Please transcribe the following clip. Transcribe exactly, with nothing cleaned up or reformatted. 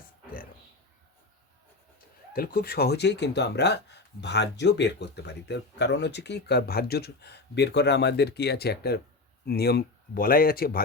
তেরো। তাহলে খুব সহজেই কিন্তু আমরা ভাজ্য বের করতে পারি। তার কারণ হচ্ছে কি, ভাজ্য বের করা আমাদের কি আছে, একটা নিয়ম বলাই আছে।